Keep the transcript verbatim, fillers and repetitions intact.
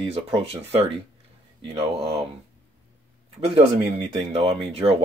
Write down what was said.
He's approaching thirty. You know, um, really doesn't mean anything though. I mean, Gerald